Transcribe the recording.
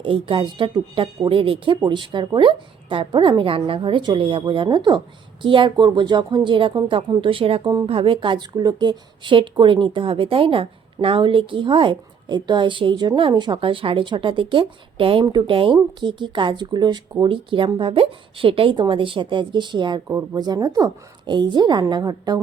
এই কাজটা টুকটাক করে রেখে পরিষ্কার করে তারপর আমি রান্নাঘরে চলে যাব, জানো তো। কী আর করব, যখন যেরকম তখন তো সেরকমভাবে কাজগুলোকে সেট করে নিতে হবে, তাই না? না হলে কি হয়। তো সেই জন্য আমি সকাল 6:30 থেকে time to time কী কী কাজগুলো করি কীরমভাবে সেটাই তোমাদের সাথে আজকে শেয়ার করব, জানো তো। এই যে রান্নাঘরটাও।